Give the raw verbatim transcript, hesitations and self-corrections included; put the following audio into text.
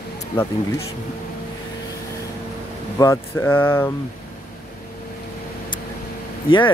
Not English. But um, yeah.